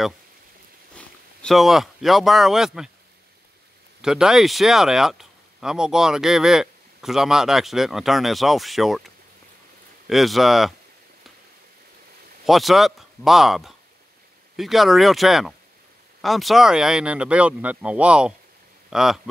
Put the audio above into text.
So, y'all bear with me. Today's shout out, I'm going to give it, because I might accidentally turn this off short, is What's Up, Bob. He's got a real channel. I'm sorry I ain't in the building at my wall. But